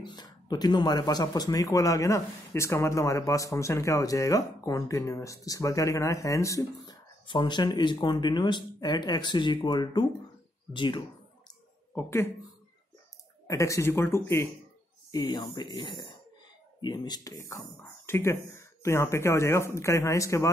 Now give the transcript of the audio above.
तो तीनों हमारे पास आपस में इक्वल आ गया ना, इसका मतलब हमारे पास फंक्शन क्या हो जाएगा, कॉन्टिन्यूअस। इसके बाद क्या लिखना है, hence function is continuous at x is equal to 0। Okay, at x is equal to a, a यहाँ पे ए है, ये मिस्टेक हम, ठीक है। तो यहाँ पे क्या हो जाएगा, क्या लिखना है इसके बाद।